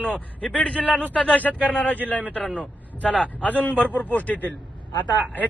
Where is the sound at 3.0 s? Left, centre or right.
Left.